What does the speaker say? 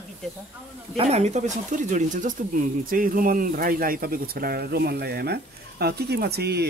बितेछ। आमा, हामी तपाईँसँग थोरै जोडिन्छ। जस्तो चाहिँ रोमन राईलाई, तपाईँको छोरा रोमनलाई आमा के केमा चाहिँ।